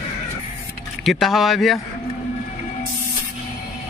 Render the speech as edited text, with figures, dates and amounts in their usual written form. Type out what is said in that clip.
कितना हवा है भैया?